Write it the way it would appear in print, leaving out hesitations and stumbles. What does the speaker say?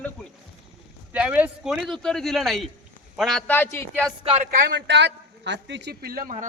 कुणी? त्यावेळेस कोणीच उत्तर दिलं नाही. पण आताचे इतिहासकार काय म्हणतात? हत्तीची पिल्ल महाराज.